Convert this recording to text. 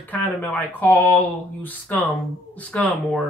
Kind of like call you scum or.